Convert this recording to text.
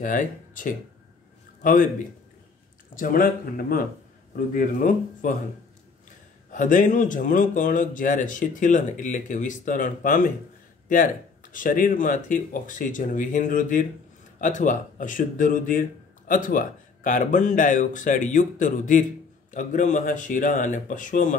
જાય છે. હવે બે, જમણા ખંડમાં રુધિરનું વહન. હૃદયનું જમણું કર્ણક જ્યારે શિથિલન એટલે કે વિસ્તરણ પામે ત્યારે શરીરમાંથી ઓક્સિજન વિહીન રુધિર અથવા અશુદ્ધ રુધિર અથવા કાર્બન ડાયોક્સાઇડ યુક્ત રુધિર અગ્રમહાશિરા અને પશ્વ.